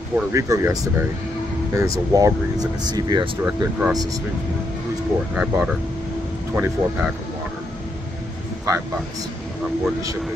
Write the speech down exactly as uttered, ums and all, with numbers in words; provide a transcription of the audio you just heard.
Puerto Rico yesterday. There's a Walgreens and a C V S directly across the street from the cruise port, and I bought a twenty-four pack of water, five bucks on board the ship.